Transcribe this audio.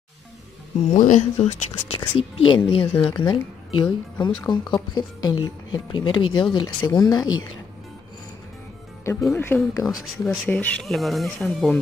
Muy buenas a todos, chicos, chicas, y bienvenidos al canal. Y hoy vamos con Cuphead en el primer video de la segunda isla. El primer jefe que vamos a hacer va a ser la baronesa Von.